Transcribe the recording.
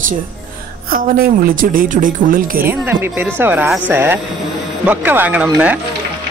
അവനെയും വിളിച്ച് day to ഡേക്കുള്ളിൽ കയറി. ஏன் தம்பி பெருசா ஒரு ஆசை பொக்கை வாங்கணும்னு?